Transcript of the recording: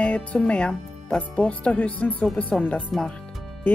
Nähe zum Meer, was Borstahusen so besonders macht.